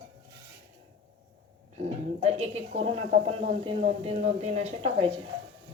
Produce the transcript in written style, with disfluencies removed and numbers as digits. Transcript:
तर एक एक करून आता आपण 2 3 2 3 2 3 असे टाकायचे.